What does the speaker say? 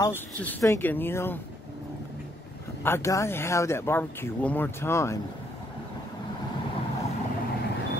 I was just thinking, you know, I gotta have that barbecue one more time.